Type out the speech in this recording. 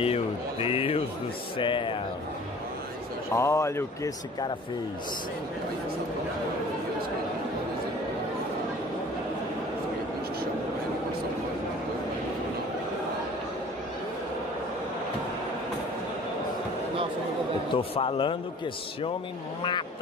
Meu Deus do céu. Olha o que esse cara fez. Nossa, eu tô falando que esse homem mata.